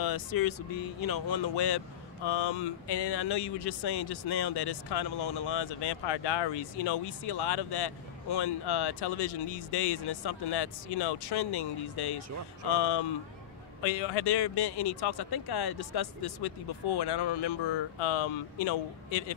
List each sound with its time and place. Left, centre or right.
0.0 s speech: left